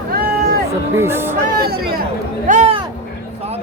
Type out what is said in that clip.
120।